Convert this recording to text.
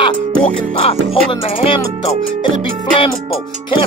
Walking by, holding the hammer though. It'll be flammable. Can't.